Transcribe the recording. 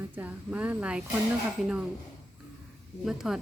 จ้ะมาหลายคนเนาะค่ะพี่น้อง มาทอด